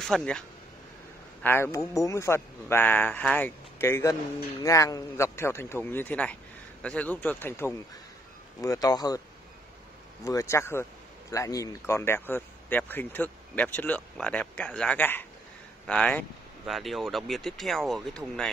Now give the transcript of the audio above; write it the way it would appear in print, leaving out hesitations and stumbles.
Phân nhá, 40 phân và hai cái gân ngang dọc theo thành thùng như thế này, nó sẽ giúp cho thành thùng vừa to hơn, vừa chắc hơn, lại nhìn còn đẹp hơn, đẹp hình thức, đẹp chất lượng và đẹp cả giá cả. Đấy. Và điều đặc biệt tiếp theo ở cái thùng này.